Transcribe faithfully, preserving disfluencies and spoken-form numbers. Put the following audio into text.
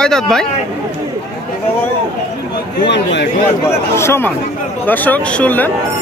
কয় দাঁত ভাই? সমান। দর্শক শুনলেন।